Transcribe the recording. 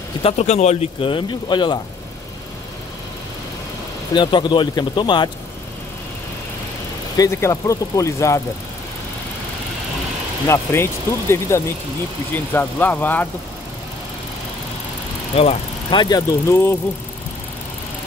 Que tá trocando óleo de câmbio, olha lá. Fazendo a troca do óleo de câmbio automático. Fez aquela protocolizada na frente, tudo devidamente limpo, higienizado, lavado. Olha lá, radiador novo.